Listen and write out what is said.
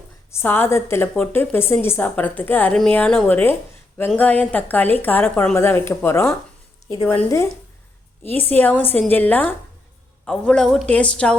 சாதத்தில் போட்டு பிசைஞ்சு சாப்பிட்றதுக்கு அருமையான ஒரு வெங்காயம் தக்காளி காரக்குழம்பு தான் வைக்க போகிறோம். இது ஈஸியாகவும் செஞ்சிடலாம், அவ்வளவு டேஸ்ட்டாகவும்.